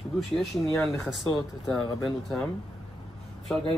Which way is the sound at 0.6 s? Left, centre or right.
Centre.